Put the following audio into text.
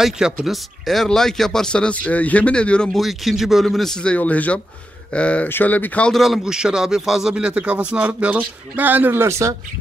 Like yapınız. Eğer like yaparsanız yemin ediyorum bu ikinci bölümünü size yollayacağım. Şöyle bir kaldıralım kuşları abi. Fazla milletin kafasını ağrıtmayalım. Beğenirlerse.